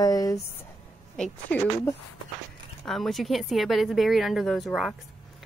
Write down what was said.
Was a tube, which you can't see it, but it's buried under those rocks.